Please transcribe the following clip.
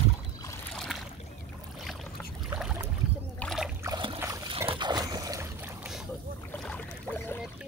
Se me va. Se me metió.